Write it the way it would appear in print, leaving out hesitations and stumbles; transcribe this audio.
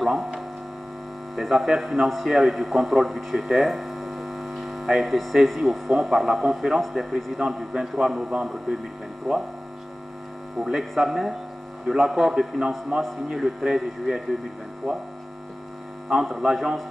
Plan des affaires financières et du contrôle budgétaire a été saisi au fond par la conférence des présidents du 23 novembre 2023 pour l'examen de l'accord de financement signé le 13 juillet 2023 entre l'Agence.